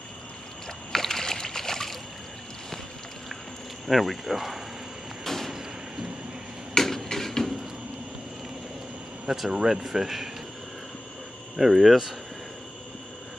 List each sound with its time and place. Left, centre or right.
0.9 s rowboat: centre
3.8 s speech: centre
5.2 s a sound: centre
6.7 s a sound: centre
9.5 s speech: centre
9.8 s speech: centre
11.5 s speech: centre